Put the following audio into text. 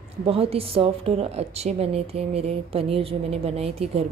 बहुत ही सॉफ्ट और अच्छे बने थे मेरे पनीर जो मैंने बनाई थी घर।